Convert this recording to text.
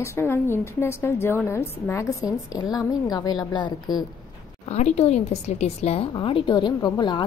National and international journals, magazines எல்லாமே இங்கே அவைலபிளாக இருக்குது. ஆடிட்டோரியம் ஃபெசிலிட்டிஸில் ஆடிட்டோரியம் ரொம்ப லார்ஜ்.